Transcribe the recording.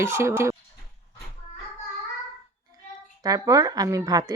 তারপর আমি ভাতের।